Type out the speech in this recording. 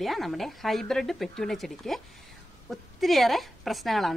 നമ്മുടെ hybrid petunia ചെടിക്ക് ഒത്തിരിയേറെ പ്രശ്നങ്ങളാണ്.